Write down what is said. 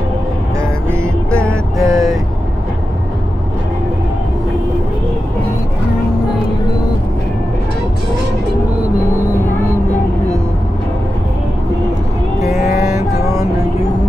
Happy birthday. Hands on you.